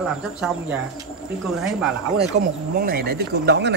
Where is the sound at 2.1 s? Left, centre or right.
Right.